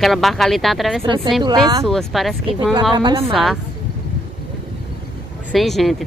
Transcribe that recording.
Aquela barca ali tá atravessando 100 pessoas. Parece que vão almoçar. Sem gente.